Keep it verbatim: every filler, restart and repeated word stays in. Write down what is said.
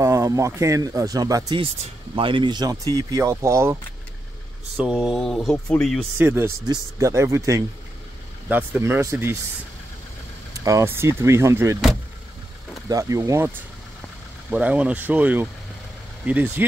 Uh, Marken uh, Jean-Baptiste. My name is Jean T. P R Paul. So hopefully you see this. This got everything. That's the Mercedes uh, C three hundred that you want. But I want to show you. It is here.